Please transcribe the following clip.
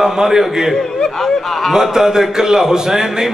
ماریا ڳئے۔ وت آہدے کلھا حسین نہیں۔